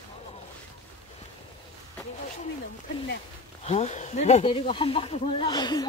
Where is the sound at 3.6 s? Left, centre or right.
Left.